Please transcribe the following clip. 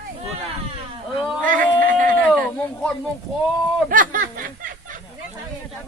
พูดนะ เออ มงคล มงคล